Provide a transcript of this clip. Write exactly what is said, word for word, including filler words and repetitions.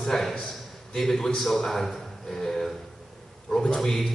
Thanks David Wixel and uh, Robert Weed.